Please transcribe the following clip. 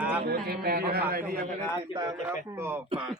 เจแปน ท่านใดที่ยังไม่ได้ติดตามนะครับก็ฝาก